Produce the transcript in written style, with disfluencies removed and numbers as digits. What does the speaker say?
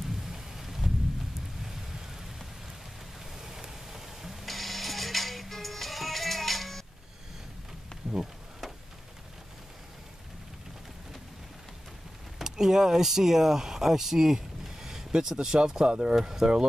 Yeah, I see bits of the shelf cloud. They're a little.